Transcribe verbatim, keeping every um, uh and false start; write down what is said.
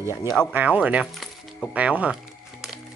Dạng như ốc áo rồi nè, ốc áo ha.